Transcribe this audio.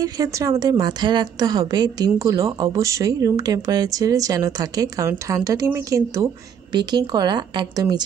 এর ক্ষেত্রে আমাদের মাথায় রাখতে হবে ডিমগুলো অবশ্যই রুম টেম্পারেচারে যেন থাকে, কারণ ঠান্ডা ডিমে কিন্তু বেকিং করা একদমই।